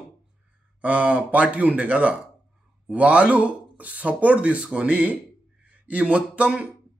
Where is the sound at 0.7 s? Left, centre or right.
Right.